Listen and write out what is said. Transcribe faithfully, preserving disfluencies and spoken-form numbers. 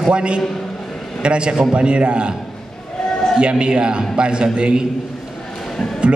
Juani, gracias, compañera y amiga Balsategui.